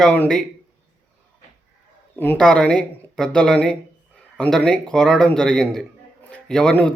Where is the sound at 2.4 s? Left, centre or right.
Centre.